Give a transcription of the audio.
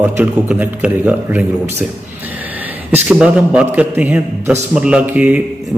Orchard को connect करेगा ring road से। इसके बाद हम बात करते हैं 10 मरला के।